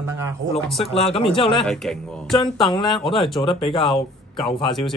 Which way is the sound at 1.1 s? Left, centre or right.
Centre.